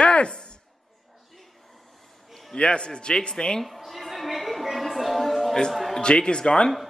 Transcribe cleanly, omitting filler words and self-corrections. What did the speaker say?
Yes! Yes, is Jake staying? She's been making good decisions. Is Jake is gone?